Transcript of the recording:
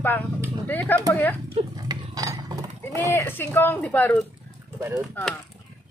Gampang, mudah ya, gampang ya. Ini singkong diparut. Diparut. Nah.